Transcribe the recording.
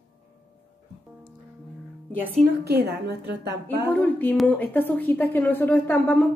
Y así nos queda nuestro estampado. Y por último, estas hojitas que nosotros estampamos.